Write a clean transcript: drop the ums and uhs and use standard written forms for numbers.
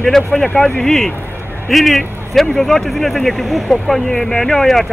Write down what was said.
Endelee kufanya kazi hii ili sehemu zozote zile zenye kivuko kwenye maeneo ya.